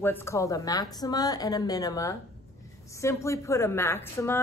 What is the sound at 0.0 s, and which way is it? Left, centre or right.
A woman's voice, centre.